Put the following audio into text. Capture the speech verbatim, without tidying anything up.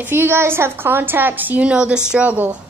If you guys have contacts, you know the struggle.